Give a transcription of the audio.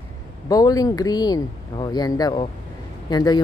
Bowling Green. Oh, yan daw, oh. Yan daw yung